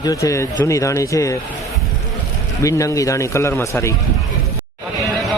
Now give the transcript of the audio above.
જો છે જૂની ધાણી છે, બિનડંગી ધાણી, કલરમાં સારી.